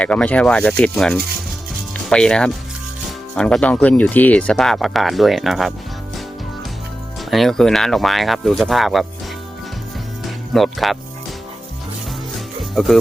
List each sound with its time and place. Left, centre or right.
0.0 s speech: centre
7.3 s speech: centre
10.2 s music: centre